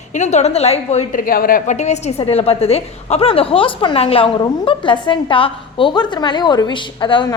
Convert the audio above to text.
இன்னும் தொடர்ந்து லைவ் போயிட்டுருக்கு. அவரை பட்டு வேஷ்டி சட்டையில் பார்த்தது. அப்புறம் அந்த ஹோஸ்ட் பண்ணாங்களே, அவங்க ரொம்ப ப்ளசண்ட்டாக ஒவ்வொருத்தர் மேலேயும் ஒரு விஷ், அதாவது.